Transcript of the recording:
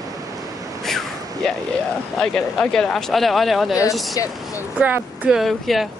Yeah. I get it. I get it, Ash. I know. Yeah, just grab, go, yeah.